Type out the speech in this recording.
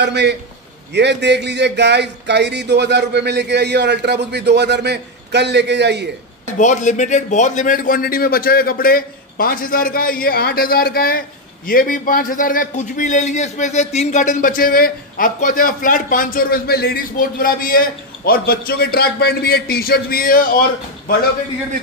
में। ये देख लीजिए गाइस, कायरी 2000 रुपए में लेके जाइए और अल्ट्रा बूस्ट भी 2000 में कल लेके जाइए। बहुत लिमिटेड क्वांटिटी में बचे हुए कपड़े। 5000 का है, ये 8000 का है, ये भी 5000 का है। कुछ भी ले लीजिए, इसमें से 3 कार्टन बचे हुए आपको आ जाएगा फ्लैट 500 रुपए। इसमें लेडीज स्पोर्ट्स ब्रा भी है और बच्चों के ट्रैक पैंट भी है, टी शर्ट भी है और बड़ों के टी शर्ट भी।